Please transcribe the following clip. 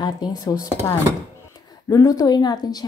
Ating saucepan. Lulutuin natin siya.